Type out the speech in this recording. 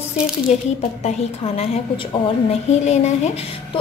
सिर्फ यही पत्ता ही खाना है, कुछ और नहीं लेना है। तो।